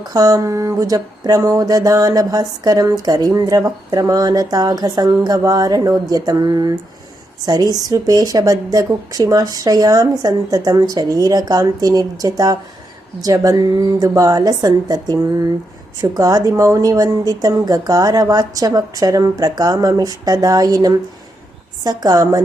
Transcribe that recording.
मुखाम्बुजप्रमोददानभास्करं करीन्द्रवक्त्रमानताघसङ्घवारणोद्यतं सरीसृपेशबद्धकुक्षिमाश्रयामि सन्ततं शरीरकान्तिनिर्जता जबन्धुबालसन्ततिं। शुकादिमौनिवन्दितं गकारवाच्यमक्षरं प्रकाममिष्टदायिनं सकाम।